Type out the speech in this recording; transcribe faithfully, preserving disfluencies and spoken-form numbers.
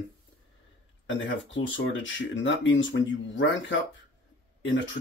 And they have close ordered shooting. That means when you rank up in a